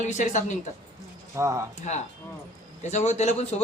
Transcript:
विषारी साप निघतात. हा हा. हा, त्याच्यामुळे त्याला पण सोबत.